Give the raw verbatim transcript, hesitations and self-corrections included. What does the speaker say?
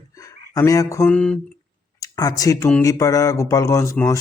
আমি এখন আছি টুঙ্গিপাড়া গোপালগঞ্জ মহা।